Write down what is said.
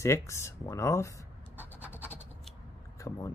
6, 1 off. Come on,